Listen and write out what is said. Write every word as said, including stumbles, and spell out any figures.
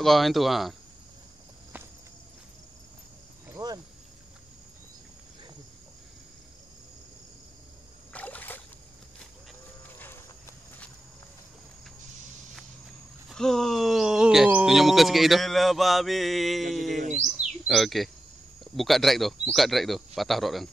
Kau yang tu ha. Apun? Okey, tunjuk muka sikit itu. Gila babi. Okey. Buka drag tu, buka drag tu. Patah rod kan.